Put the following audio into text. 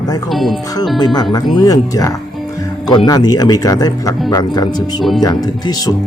ได้ข้อมูลเพิ่มไม่มากนักเนื่องจาก ก่อนหน้านี้อเมริกาได้ผลักดันการสืบสวนอย่างถึงที่สุด